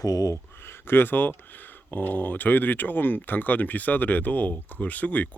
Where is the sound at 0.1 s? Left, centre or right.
Left.